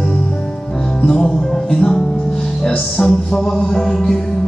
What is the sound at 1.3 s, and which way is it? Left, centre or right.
Music, centre.